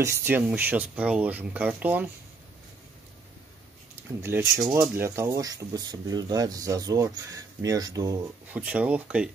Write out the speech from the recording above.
Стен мы сейчас проложим картон. Для чего? Для того, чтобы соблюдать зазор между футеровкой